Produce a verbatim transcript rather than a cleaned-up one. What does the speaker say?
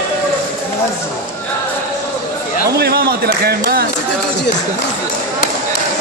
עמרי, מה אמרתי לכם? מה?